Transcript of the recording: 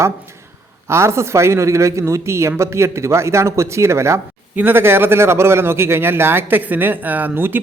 RSS 5-ന് ഒരു കിലോയ്ക്ക് 188 രൂപ. ഇതാണ് കൊച്ചിയിലെ വില. ഇന്നത്തെ കേരളത്തിലെ റബ്ബർ വില നോക്കിക്കഴിഞ്ഞാൽ ലാറ്റക്സിന് 100.